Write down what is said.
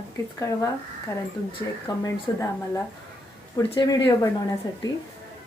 नक्कीच कळवा, कारण तुमची एक कमेंटसुद्धा आम्हाला पुढचे व्हिडिओ बनवण्यासाठी.